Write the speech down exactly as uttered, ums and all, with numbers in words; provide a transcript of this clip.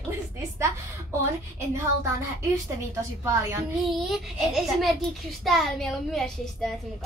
Lististä on, että me halutaan nähdä ystäviä tosi paljon. Niin, että esimerkiksi just täällä meillä on myös ystävät mukana.